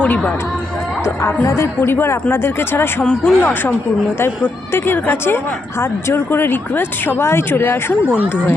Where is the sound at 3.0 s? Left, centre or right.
Centre.